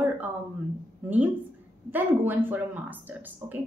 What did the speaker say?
needs, then go in for a master's, okay?